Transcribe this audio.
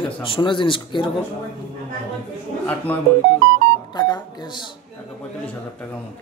সোনার জিনিস কিরকম? 8-9 ভরি তো। টাকা ক্যাশ? টাকা 45,000 টাকার মতো।